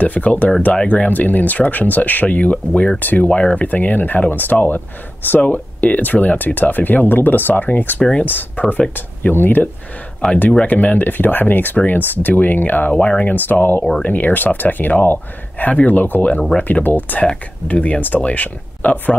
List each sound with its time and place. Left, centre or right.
0.0 s speech: left
3.3 s speech: left
3.6 s speech: left
8.0 s speech: left
8.3 s speech: left
10.5 s speech: left
12.9 s speech: centre
13.2 s speech: left